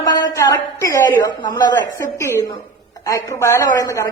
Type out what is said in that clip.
പറയുന്നത് കറക്റ്റ് കാര്യമാണ്, നമ്മളത് അക്സെപ്റ്റ് ചെയ്യുന്നു. ആക്ടർ ബാല പറയുന്നത്.